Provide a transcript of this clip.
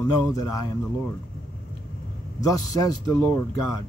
Know that I am the Lord. Thus says the Lord God.